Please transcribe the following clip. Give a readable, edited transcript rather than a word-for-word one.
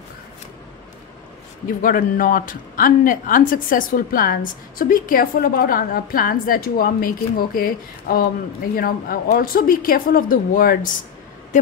You've got a knot, unsuccessful plans. So be careful about plans that you are making, okay? Also be careful of the words. There